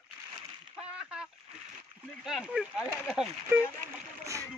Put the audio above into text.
Ini Kang, ayo Kang.